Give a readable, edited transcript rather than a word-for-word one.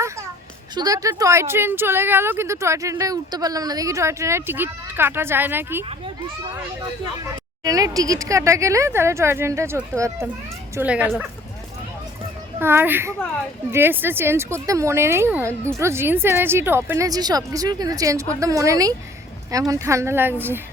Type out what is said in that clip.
শুধু একটা toy train চলে গেল, কিন্তু টয় ট্রেনটায় উঠতে পারলাম না। দেখি টয় ট্রেনের টিকিট কাটা যায় নাকি। ট্রেনের টিকিট কাটা গেলে তাহলে টয় ট্রেনটা চড়তে পারতাম, চলে গেল। আর ড্রেসটা চেঞ্জ করতে মনে নেই, দুটো জিন্স এনেছি, টপ এনেছি, সব কিছু, কিন্তু চেঞ্জ করতে মনে নেই। এখন ঠান্ডা লাগছে।